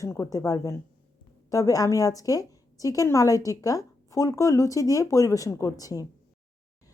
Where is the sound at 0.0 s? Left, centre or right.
Left.